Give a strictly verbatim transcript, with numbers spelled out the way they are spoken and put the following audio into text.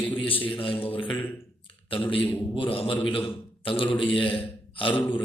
ஷேக் நாயம் அவர்கள் தன்னுடைய ஒவ்வொரு அமர்விலும் தங்களுடைய அருளுரை.